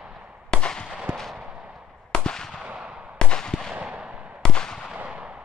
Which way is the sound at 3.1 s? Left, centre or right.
Centre.